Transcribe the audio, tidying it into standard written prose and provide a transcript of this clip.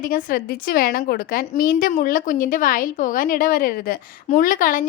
ശ്രദ്ധിച്ച് വേണം കൊടുക്കാൻ. മീനിന്റെ മുള്ള കുഞ്ഞിന്റെ വായിൽ പോകാൻ ഇടവരരുത്. മുള്ള് കളഞ്ഞ്.